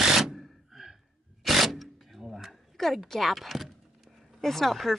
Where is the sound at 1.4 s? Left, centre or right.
Centre.